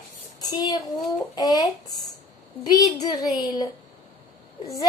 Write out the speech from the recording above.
תראו את בידריל. זה.